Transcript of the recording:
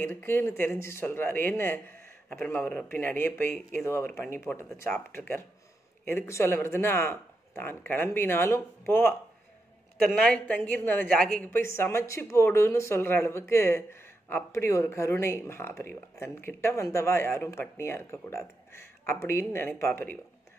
இருக்குன்னு தெரிஞ்சு சொல்கிறாரேன்னு அப்புறம் அவர் பின்னாடியே போய் ஏதோ அவர் பண்ணி போட்டதை சாப்பிட்ருக்கார். எதுக்கு சொல்ல வருதுன்னா, தான் கிளம்பினாலும் போ, இத்தனை நாள் தங்கியிருந்த அந்த ஜாக்கிக்கு போய் சமைச்சு போடுன்னு சொல்கிற அளவுக்கு அப்படி ஒரு கருணை மகாபெரிவா. தன்கிட்ட வந்தவா யாரும் பட்னியாக இருக்கக்கூடாது அப்படின்னு நினைப்பா பெரியவா.